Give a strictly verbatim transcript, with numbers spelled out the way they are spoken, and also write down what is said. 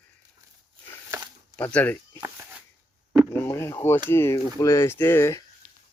పచ్చడి. నిమ్మకాయ కోసి ఉప్పులో వేస్తే.